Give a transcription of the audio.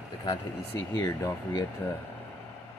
The content you see here, don't forget to